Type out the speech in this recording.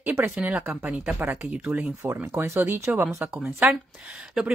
Y presionen la campanita para que YouTube les informe. Con eso dicho, vamos a comenzar. Lo